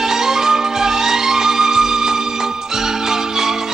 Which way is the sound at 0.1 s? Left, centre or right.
Centre.